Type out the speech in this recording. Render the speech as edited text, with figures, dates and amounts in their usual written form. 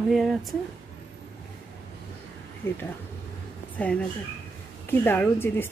হয়ে গেছে। এটা সাইনাজের কি দারুণ জিনিস।